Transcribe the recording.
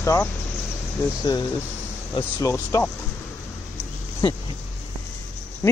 Stop. This is a slow stop.